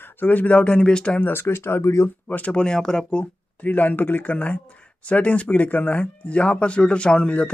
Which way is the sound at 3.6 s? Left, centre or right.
Left.